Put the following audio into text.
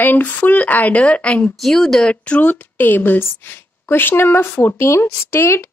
and full adder and give the truth tables. Question number 14. State